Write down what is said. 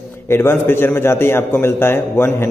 Advance feature में जाते ही आपको मिलता है वन।